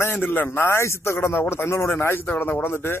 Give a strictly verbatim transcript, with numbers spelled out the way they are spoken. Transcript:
இல்லை, நாய் சித்த கிடந்தா கூட, தமிழனுடைய நாய் சித்த கிடந்தா கூட வந்துட்டு.